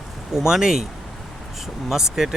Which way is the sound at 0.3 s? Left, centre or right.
Centre.